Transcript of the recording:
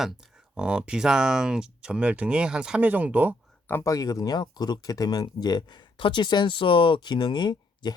비상 점멸등이 한 3회 정도 깜빡이거든요. 그렇게 되면 이제 터치 센서 기능이 이제